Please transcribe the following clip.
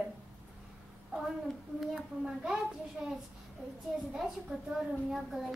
Он мне помогает решать те задачи, которые у меня в голове.